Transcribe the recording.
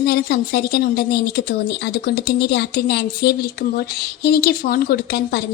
നേരം സംസാരിക്കാനുണ്ടെന്ന് എനിക്ക് തോന്നി. അതുകൊണ്ട് തന്നെ രാത്രി നാൻസിയെ വിളിക്കുമ്പോൾ എനിക്ക് ഫോൺ കൊടുക്കാൻ പറഞ്ഞു.